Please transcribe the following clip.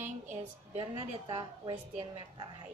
Name is Bernadetta Westin Merta.